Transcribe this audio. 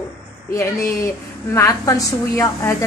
يعني معطل شوية هذا.